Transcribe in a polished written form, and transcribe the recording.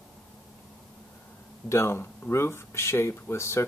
Dome, roof shape with